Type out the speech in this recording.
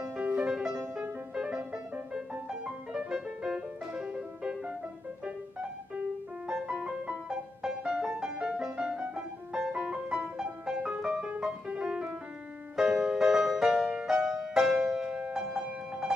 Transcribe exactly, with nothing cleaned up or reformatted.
(no speech)